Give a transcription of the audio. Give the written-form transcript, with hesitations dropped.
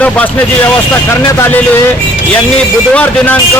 बसण्याची व्यवस्था करण्यात आलेली आहे. यांनी बुधवार दिनांक